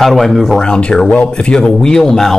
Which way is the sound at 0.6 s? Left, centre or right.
Centre.